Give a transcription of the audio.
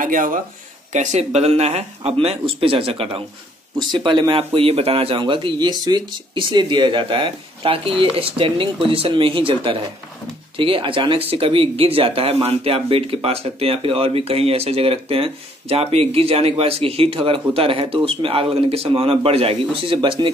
गया होगा कैसे बदलना है, अब मैं उस पर चर्चा कर रहा हूँ। उससे पहले मैं आपको ये बताना चाहूँगा कि ये स्विच इसलिए दिया जाता है ताकि ये स्टैंडिंग पोजीशन में ही जलता रहे, ठीक है। अचानक से कभी गिर जाता है, मानते हैं आप बेड के पास रखते हैं या फिर और भी कहीं ऐसे जगह रखते हैं जहाँ पे गिर जाने के बाद इसकी हीट अगर होता रहे तो उसमें आग लगने की संभावना बढ़ जाएगी। उसी से बचने।